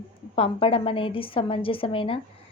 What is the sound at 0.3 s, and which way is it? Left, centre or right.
Speech, left.